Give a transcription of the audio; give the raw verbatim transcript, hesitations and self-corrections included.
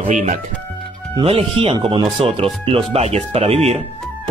Rímac. No elegían como nosotros los valles para vivir.